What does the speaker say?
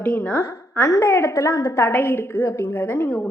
அப்படின்னா அந்த இடத்துல அந்த தடை இருக்குது அப்படிங்கிறத நீங்கள்.